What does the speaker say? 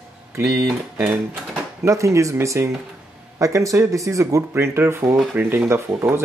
Clean and nothing is missing. I can say this is a good printer for printing the photos.